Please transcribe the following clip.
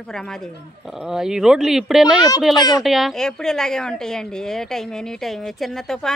రమాదేవి. ఈ రోడ్లు ఇప్పుడైనా ఎప్పుడు ఇలాగే ఉంటాయా? ఎప్పుడు ఇలాగే ఉంటాయండి. ఏ time any time చిన్న తుఫాన్.